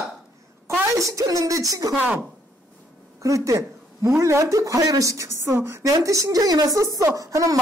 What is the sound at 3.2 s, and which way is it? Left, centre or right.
A woman's voice, right.